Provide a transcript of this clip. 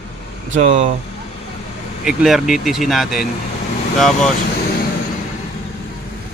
So, i-clear DTC natin. Tapos,